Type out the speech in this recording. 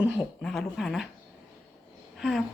6นะคะ ลูกค้านะ5